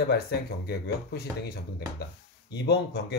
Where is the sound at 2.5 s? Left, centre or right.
Left.